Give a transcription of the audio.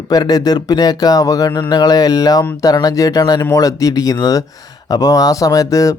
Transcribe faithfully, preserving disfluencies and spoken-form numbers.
പേരുടെ എതിർപ്പിനെയൊക്കെ അവഗണനകളെ എല്ലാം തരണം ചെയ്തിട്ടാണ് അനുമോൾ എത്തിയിരിക്കുന്നത്. അപ്പം ആ സമയത്ത്.